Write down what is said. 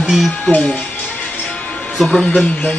Dito. Sobrang ganda.